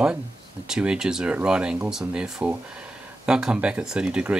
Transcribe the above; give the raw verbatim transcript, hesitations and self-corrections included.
The two edges are at right angles and therefore they'll come back at thirty degrees.